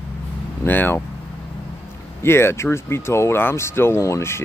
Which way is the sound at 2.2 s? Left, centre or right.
Left.